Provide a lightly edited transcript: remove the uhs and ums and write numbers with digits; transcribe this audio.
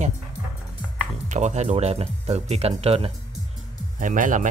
Các bạn thấy độ đẹp này, từ phía cạnh trên này, hay mé là mé.